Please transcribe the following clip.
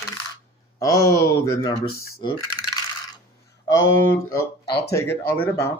Oh, the numbers. Oh, I'll take it. I'll let it bounce.